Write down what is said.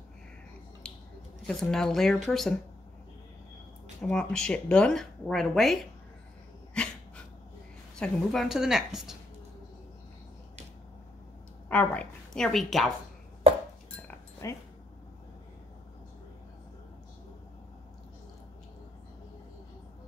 Because I'm not a layer person. I want my shit done right away so I can move on to the next. All right, here we go. Get that out of the way.